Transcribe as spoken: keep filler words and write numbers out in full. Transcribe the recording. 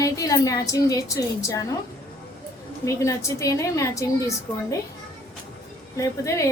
అయితే ఇలా మ్యాచింగ్ చేసి చూపించాను. మీకు నచ్చితేనే మ్యాచింగ్ తీసుకోండి, లేకపోతే.